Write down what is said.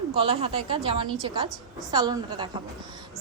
গলায় হাতায় কাজ, জামার নিচে কাজ। সালোয়ারটা দেখাবো।